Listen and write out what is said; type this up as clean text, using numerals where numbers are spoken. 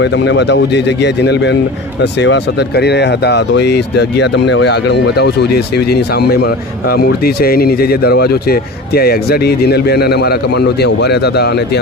હવે તમને બતાવું જે જગ્યાએ જીનલબેન સેવા સતત કરી રહ્યા હતા, તો એ જગ્યા તમને હવે આગળ હું બતાવું છું. જે શિવજીની સામે મૂર્તિ છે, એની નીચે જે દરવાજો છે, ત્યાં એક્ઝેક્ટ એ જીનલબેન અને મારા કમાન્ડો ત્યાં ઊભા રહેતા હતા અને ત્યાં.